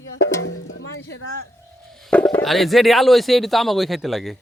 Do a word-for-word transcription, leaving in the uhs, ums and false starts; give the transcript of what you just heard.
মানুষেরা। আরে যেটি আলু হয়েছে এটি তো আমাকে খাইতে লাগে।